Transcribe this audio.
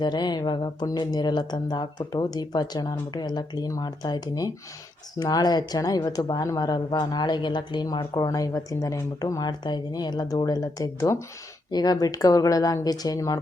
ಇವಾಗ ಪುಣ್ಯದ ನೀರೆಲ್ಲ ತಂದು ಹಾಕ್ಬಿಟ್ಟು ದೀಪ ಹಚ್ಚೋಣ ಅಂದ್ಬಿಟ್ಟು ಎಲ್ಲ ಕ್ಲೀನ್ ಮಾಡ್ತಾಯಿದ್ದೀನಿ. ನಾಳೆ ಹಚ್ಚೋಣ, ಇವತ್ತು ಭಾನುವಾರ ಅಲ್ವಾ, ನಾಳೆಗೆಲ್ಲ ಕ್ಲೀನ್ ಮಾಡ್ಕೊಳ್ಳೋಣ ಇವತ್ತಿಂದಲೇ ಅಂದ್ಬಿಟ್ಟು ಮಾಡ್ತಾಯಿದ್ದೀನಿ. ಎಲ್ಲ ಧೂಳೆಲ್ಲ ತೆಗೆದು ಈಗ ಬೆಡ್ ಕವರ್ಗಳೆಲ್ಲ ಹಂಗೆ ಚೇಂಜ್.